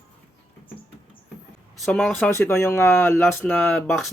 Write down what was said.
So mga kasounds, ito yung last na box.